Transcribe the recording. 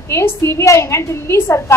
के सीबीआई ने दिल्ली सरकार।